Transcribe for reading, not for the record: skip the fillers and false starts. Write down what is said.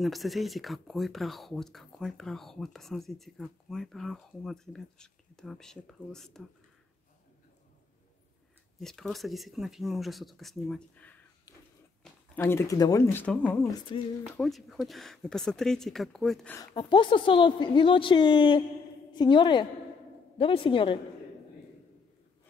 Посмотрите, какой проход, какой проход. Посмотрите, какой проход, ребятушки. Это вообще просто. Здесь просто действительно фильмы ужасов только снимать. Они такие довольны, что о, быстрее, выходим, выходим. Вы посмотрите, какой это. А posso solo veloce, signore? Dove il signore?